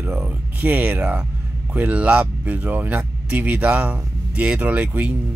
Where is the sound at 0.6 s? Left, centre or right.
Right.